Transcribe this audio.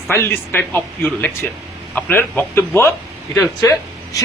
Childish type of your lecture. আপনার বক্তব্য এটা হচ্ছে।